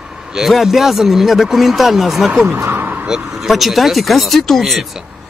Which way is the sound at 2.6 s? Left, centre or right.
Right.